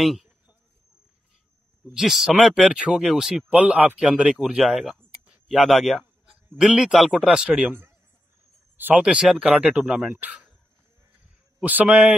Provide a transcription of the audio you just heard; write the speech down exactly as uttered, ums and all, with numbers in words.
नहीं, जिस समय पैर छुओगे उसी पल आपके अंदर एक ऊर्जा आएगा। याद आ गया, Delhi Talkatora stadium, South Asian karate tournament. उस समय।